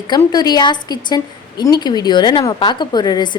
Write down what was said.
Welcome to Riyas kitchen. இன்றைக்கி வீடியோவில் நம்ம பார்க்க போகிற ரெசிபி.